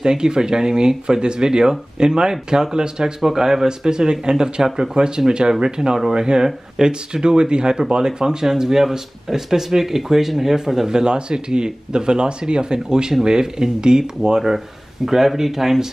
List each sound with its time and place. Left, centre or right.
0.0 s speech: centre